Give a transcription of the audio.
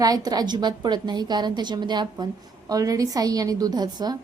Dry तर अजिबात पडत नाही, कारण त्याच्यामध्ये आपण ऑलरेडी साई आणि दुधाचं.